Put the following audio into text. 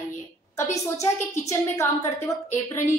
है। कभी सोचा है कि किचन में काम करते वक्त एप्रन ही